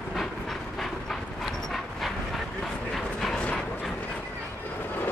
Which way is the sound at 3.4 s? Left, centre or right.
Centre.